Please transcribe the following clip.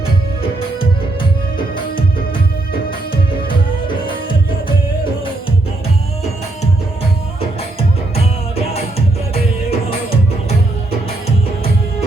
ఆచార్య దేవో భవ.